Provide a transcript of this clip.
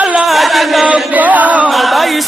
Alaaji Ndaw ko.